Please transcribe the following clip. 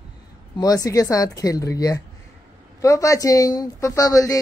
मौसी के साथ खेल रही है। पापा छिंग, पापा बोल दिए।